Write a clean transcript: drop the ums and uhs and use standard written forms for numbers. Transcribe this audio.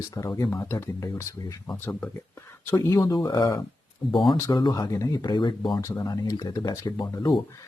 ವಿಸ್ತಾರವಾಗಿ ಮಾತಾಡ್ತೀನಿ diversification concept ಬಗ್ಗೆ. ಸೊ ಈ ಒಂದು ಬಾಂಡ್ಸ್ಗಳಲ್ಲೂ ಹಾಗೇನೆ, ಈ ಪ್ರೈವೇಟ್ ಬಾಂಡ್ಸ್ ಅಂತ ನಾನು ಹೇಳ್ತಾ ಇದ್ದೆ, ಬ್ಯಾಸ್ಕೆಟ್ ಬಾಂಡಲ್ಲೂ.